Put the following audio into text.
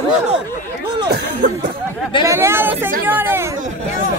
Pelea de señores.